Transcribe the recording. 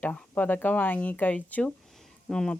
അപ്പോൾ അതൊക്കെ വാങ്ങി കഴിച്ചു.